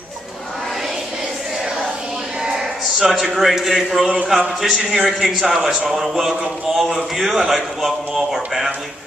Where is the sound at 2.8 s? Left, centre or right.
Centre.